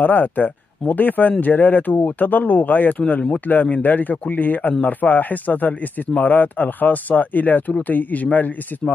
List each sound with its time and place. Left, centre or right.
0.0 s speech: left